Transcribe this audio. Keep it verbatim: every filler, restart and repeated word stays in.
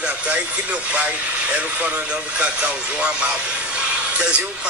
E que meu pai era o coronel do Cacau, João Amado. Quer dizer, o